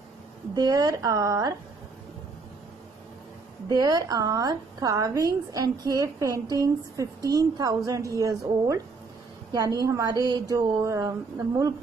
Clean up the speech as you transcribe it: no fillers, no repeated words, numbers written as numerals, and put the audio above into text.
There are carvings and cave paintings 15,000 years old. यानी हमारे जो मुल्क।